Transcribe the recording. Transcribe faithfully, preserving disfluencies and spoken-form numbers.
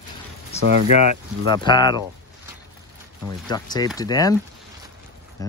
So I've got the paddle and we've duct taped it in.